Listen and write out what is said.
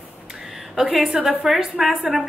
Okay, so the first mask that I'm